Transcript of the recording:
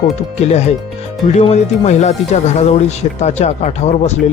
कौतुक केले आहे. व्हिडिओमध्ये ती महिला तिच्या घराजवळील शेताच्या काठावर बसलेली.